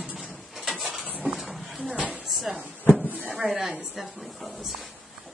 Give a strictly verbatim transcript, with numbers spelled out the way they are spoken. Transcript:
All right, so that right eye is definitely closed.